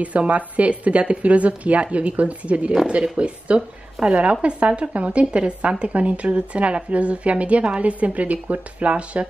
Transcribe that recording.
Insomma, se studiate filosofia io vi consiglio di leggere questo. Allora, ho quest'altro che è molto interessante, che è un'introduzione alla filosofia medievale, sempre di Kurt Flasch.